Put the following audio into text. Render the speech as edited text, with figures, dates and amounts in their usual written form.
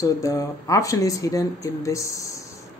So the option is hidden in this.